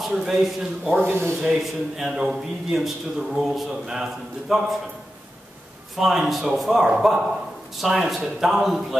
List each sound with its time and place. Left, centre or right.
0.1 s a man's voice: centre
1.0 s speech: right
1.4 s a man's voice: centre
5.9 s a man's voice: centre